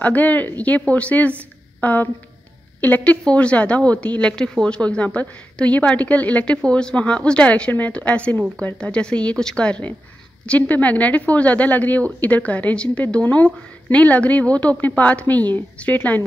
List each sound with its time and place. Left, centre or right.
0.0 s a woman's voice: centre